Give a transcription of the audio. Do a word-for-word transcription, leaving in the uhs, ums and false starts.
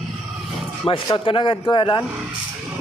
Ma-scout ka na agad ko, Alan.